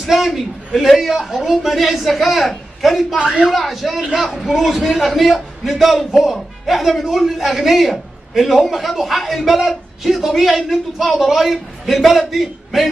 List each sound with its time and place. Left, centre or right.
0.0 s a sound: centre
0.7 s speech: centre
3.2 s speech: centre
3.4 s speech: centre